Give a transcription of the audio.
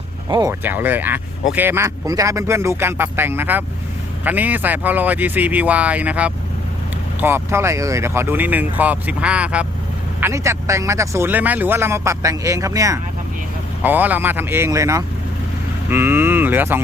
โอ้แจ๋วเลยอ่ะโอเคมาผมจะให้เพื่อนๆดูการปรับแต่งนะครับ คันนี้ใส่เพลาลอย GCPY นะครับ ขอบเท่าไหร่เอ่ยเดี๋ยวขอดูนิดนึงขอบ 15 ครับ อันนี้จัดแต่งมาจากศูนย์เลยไหมหรือว่าเรามาปรับแต่งเองครับเนี่ย มาทำเองครับ อ๋อเรามาทำเองเลยเนาะเหลือ